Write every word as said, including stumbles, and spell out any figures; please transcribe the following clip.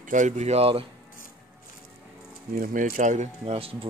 Kruidenbrigade. Hier nog meer kruiden naast de.